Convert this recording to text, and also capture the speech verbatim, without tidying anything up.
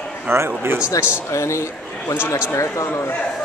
All right, we'll be. What's next? Any? When's your next marathon? Or?